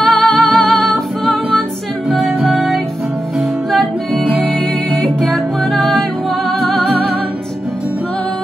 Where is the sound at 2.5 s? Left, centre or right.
Centre.